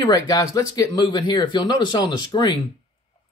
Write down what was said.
Any rate, guys, let's get moving here. If you'll notice on the screen,